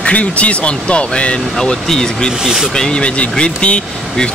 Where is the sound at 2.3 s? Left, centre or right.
Centre.